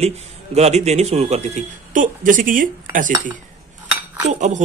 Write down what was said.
गरारी देनी शुरू कर दी थी। तो जैसे कि ये ऐसी थी, तो अब।